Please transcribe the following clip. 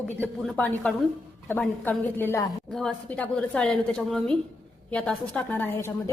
कोबीतलं पूर्ण पाणी काढून त्या भांड्यात काढून घेतलेलं आहे. गव्हाचं पीठ अगोदर चाळलेलं, त्याच्यामुळे मी यात असंच टाकणार आहे याच्यामध्ये.